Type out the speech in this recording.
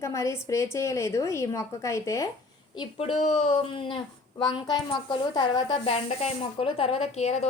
మరి స్ప్రే చేయలేదు ఈ మొక్కకైతే. ఇప్పుడు వంకాయ మొక్కలు, తర్వాత బెండకాయ మొక్కలు, తర్వాత కీర.